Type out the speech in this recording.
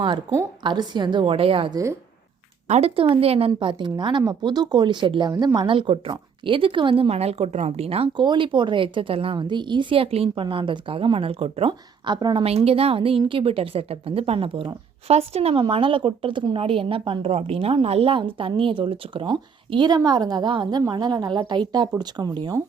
இருக்கும், அரிசி வந்து உடையாது. அடுத்து வந்து என்னென்னு பார்த்தீங்கன்னா, நம்ம புது கோழி ஷெட்டில் வந்து மணல் கொட்டுறோம். எதுக்கு வந்து மணல் கொட்டுறோம் அப்படின்னா, கோழி போடுற எச்சத்தெல்லாம் வந்து ஈஸியாக க்ளீன் பண்ணலான்றதுக்காக மணல் கொட்டுறோம். அப்புறம் நம்ம இங்கே தான் வந்து இன்குபேட்டர் செட்டப் வந்து பண்ண போகிறோம். ஃபஸ்ட்டு நம்ம மணலை கொட்டுறதுக்கு முன்னாடி என்ன பண்ணுறோம் அப்படின்னா, நல்லா வந்து தண்ணியை தொளிச்சுக்கிறோம். ஈரமாக இருந்தால் தான் வந்து மணலை நல்லா டைட்டாக பிடிச்சிக்க முடியும்.